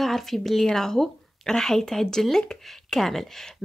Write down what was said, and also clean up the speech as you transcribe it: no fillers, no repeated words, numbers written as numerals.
عرفي باللي راهو راح يتعجن لك كامل.